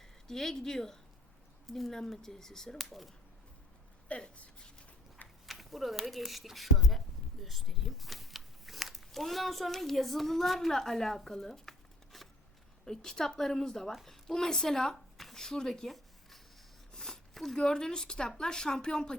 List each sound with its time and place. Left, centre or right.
0.0 s speech: centre
2.7 s speech: centre
4.1 s speech: left
5.5 s speech: centre
12.8 s a woman's voice: centre
16.9 s a sound: centre
17.6 s speech: centre